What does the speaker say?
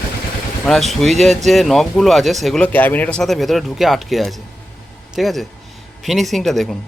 মানে সুইচের যে নবগুলো আছে সেগুলো ক্যাবিনেটের সাথে ভেতরে ঢুকে আটকে আছে, ঠিক আছে। ফিনিশিংটা দেখুন।